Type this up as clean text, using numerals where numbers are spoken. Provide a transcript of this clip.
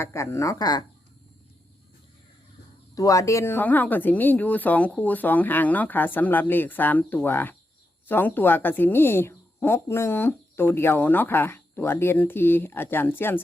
กันเนาะค่ะ ตัวเด่นของเฮาก็สิมีอยู่สองคู่สองหางเนาะค่ะสำหรับเลขสามตัว สองตัวก็สิมี61ตัวเดียวเนาะค่ะ ตัวเด่นที่อาจารย์เซียน